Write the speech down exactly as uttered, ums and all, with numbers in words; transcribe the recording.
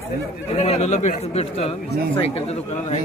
मल्लूला भेटतो भेटतो सायकलच्या दुकानात आहे.